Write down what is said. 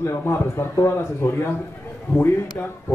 Le vamos a prestar toda la asesoría jurídica.